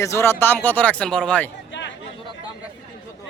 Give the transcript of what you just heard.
জোড়ার দাম কত রাখছেন বড় ভাই?